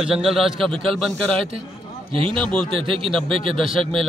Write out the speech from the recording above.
जंगल राज का विकल्प बनकर आए थे, यही ना बोलते थे कि 90 के दशक में।